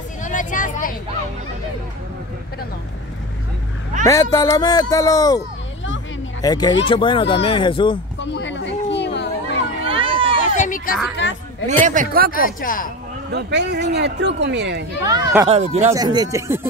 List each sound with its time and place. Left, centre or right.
0.2 s vehicle: left
4.0 s speech: centre
6.4 s speech: centre
8.2 s a sound: left
9.8 s a sound: right
10.4 s a sound: left
11.2 s speech: left
11.8 s speech: right
12.3 s speech: left
13.3 s speech: right
15.0 s speech: centre
15.9 s speech: centre